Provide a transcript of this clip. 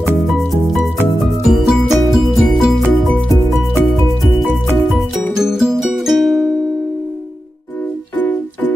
(no speech)